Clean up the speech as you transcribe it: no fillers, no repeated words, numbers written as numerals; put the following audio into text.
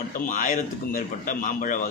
மட்டும் 1000க்கும் மேற்பட்ட மாம்பழ.